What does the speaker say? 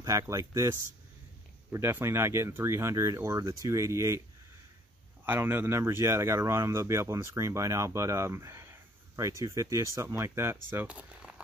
Pack like this. We're definitely not getting 300 or the 288. I don't know the numbers yet. I got to run them. They'll be up on the screen by now, but probably 250-ish, something like that. So.